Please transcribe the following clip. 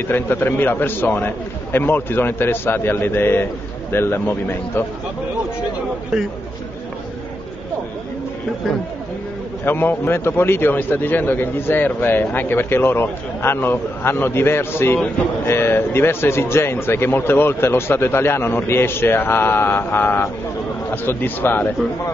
33.000 persone e molti sono interessati alle idee del movimento. È un movimento politico, mi sta dicendo che gli serve anche perché loro hanno diverse esigenze che molte volte lo Stato italiano non riesce a soddisfare.